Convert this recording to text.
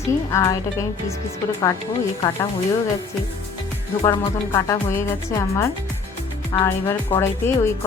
আর এটাকে আমি piece piece করে কাটবো। এই কাটা হয়েও গেছে, ধোকার মতন কাটা হয়ে গেছে আমার। আর এবার কড়াইতে ওই